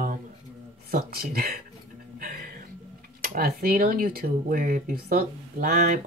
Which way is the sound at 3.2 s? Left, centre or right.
Right.